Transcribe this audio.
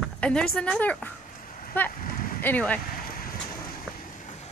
And there's another, what? Anyway.